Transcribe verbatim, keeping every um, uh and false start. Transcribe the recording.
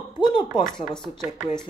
Puno posla vas očekuje.